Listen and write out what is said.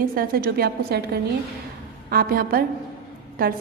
इस तरह से जो भी आपको सेट करनी है आप यहाँ पर कर।